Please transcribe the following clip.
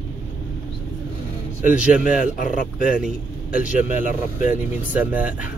الجمال الرباني، الجمال الرباني من سماء.